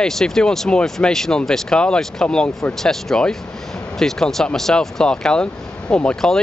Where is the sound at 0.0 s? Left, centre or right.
Centre.